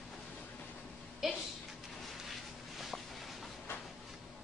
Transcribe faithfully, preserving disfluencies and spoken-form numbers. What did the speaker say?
Ish.